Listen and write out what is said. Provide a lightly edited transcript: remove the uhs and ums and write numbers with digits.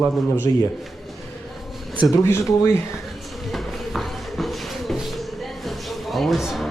Обладнання вже є. Це другий житловий. А ось.